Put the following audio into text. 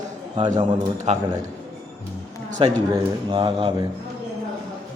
အဲဒါကြောင့်မလို့ထားခဲ့လိုက်တယ်။စိုက်တူတဲ့ငါးကားပဲ။